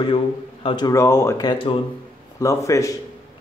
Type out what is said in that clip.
You how to draw a cartoon Globefish.